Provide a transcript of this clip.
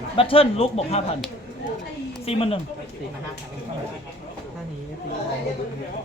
Battle ลุกบวก5,000 41,000 ท่านี้ตี